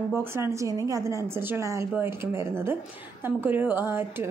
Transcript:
ബോക്സിലാണ് ചെയ്യുന്നതെങ്കിൽ അതിനനുസരിച്ചുള്ള ആൽബം ആയിരിക്കും വരുന്നത്. നമുക്കൊരു.